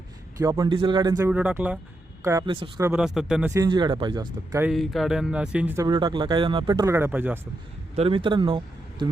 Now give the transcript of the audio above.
किंवा आपण डिझेल गाड्यांचा व्हिडिओ टाकला, काय आपले सबस्क्रायबर असतात त्यांना CNG गाड्या पाहिजे असतात. काही गाड्यांना CNGचा व्हिडिओ टाकला, काही त्यांना पेट्रोल गाड्या पाहिजे असतात. तर मित्रांनो, तुम्ही